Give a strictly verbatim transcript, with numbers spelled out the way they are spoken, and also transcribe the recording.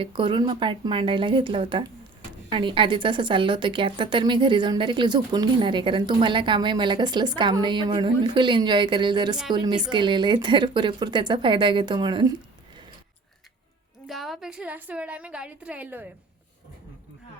करून मग पाट मांडायला घेतला होता. आणि आधीच असं चाललं होतं की आता तर मी घरी जाऊन डायरेक्टली झोपून घेणार आहे, कारण तुम्हाला काम आहे, मला कसलंच काम नाही आहे, म्हणून मी फुल एन्जॉय करेल. जर स्कूल मिस केलेलं आहे तर पुरेपूर त्याचा फायदा घेतो म्हणून. गावापेक्षा जास्त वेळ आम्ही गाडीत राहिलोय.